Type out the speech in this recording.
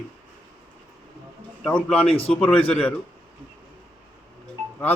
Town planning supervisor గారు.